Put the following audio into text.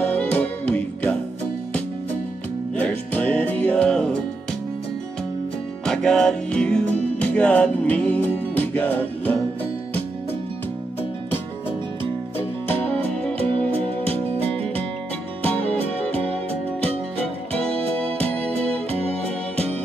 What we've got, there's plenty of. I got you, you got me, we got love.